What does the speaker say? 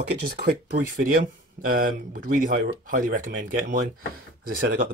Just a quick brief video. Would really highly recommend getting one. As I said, I got the